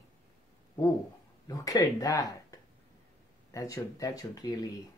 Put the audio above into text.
Ooh, look at that. That should really